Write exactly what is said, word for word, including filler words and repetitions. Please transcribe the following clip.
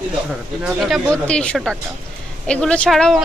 এটা বত্রিশশো টাকা। এগুলো ছাড়াও।